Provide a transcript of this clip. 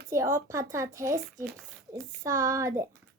O patates cips sade.